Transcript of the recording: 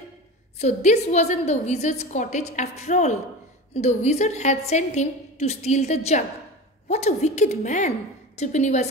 So this wasn't the wizard's cottage after all. The wizard had sent him to steal the jug. What a wicked man, Tuppenny was